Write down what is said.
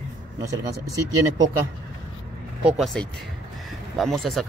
No se alcanza. Sí tiene poco aceite. Vamos a sacar.